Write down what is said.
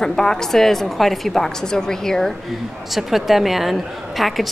Boxes and quite a few boxes over here to put them in, package.